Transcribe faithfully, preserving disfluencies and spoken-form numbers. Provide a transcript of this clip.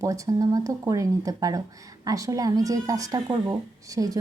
পছন্দ মতো করে নিতে পারো। আসলে আমি যে কাজটা করব সেই।